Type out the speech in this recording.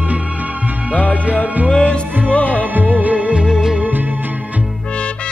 callar nuestro amor.